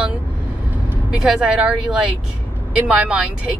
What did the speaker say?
Because I had already, like, in my mind taken